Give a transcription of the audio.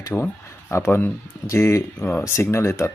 ठेवून आपण जे सिग्नल येतात.